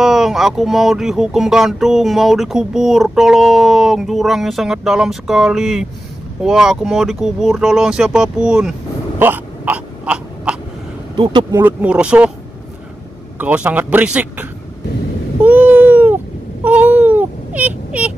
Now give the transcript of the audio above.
Aku mau dihukum gantung, mau dikubur, tolong. Jurangnya sangat dalam sekali. Wah, aku mau dikubur, tolong siapapun. Wah, ah, ah, ah. Tutup mulutmu, Rosso. Kau sangat berisik.